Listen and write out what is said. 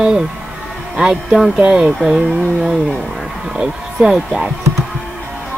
I don't get it anymore. I said that.